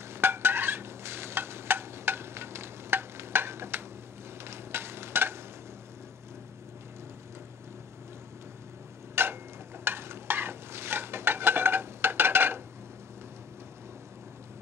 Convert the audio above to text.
(no speech)